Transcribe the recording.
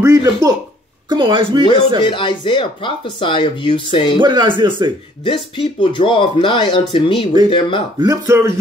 Read the book. Come on, let's read Well did Isaiah prophesy of you, saying, What did Isaiah say? This people draweth nigh unto me with their mouth. Lip service.